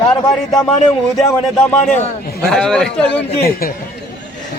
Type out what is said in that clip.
कारभारी दमाने उद्या म्हणे दमाने. बराबर. अशी गोष्ट आहे तुमची.